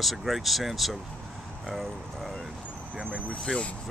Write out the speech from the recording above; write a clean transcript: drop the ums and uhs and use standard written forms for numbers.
It's a great sense of, I mean, we feel